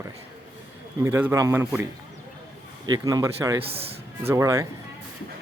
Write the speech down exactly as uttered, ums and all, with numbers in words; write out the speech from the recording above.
मिरज ब्राह्मणपुरी एक नंबर शाळेस जवळ आहे.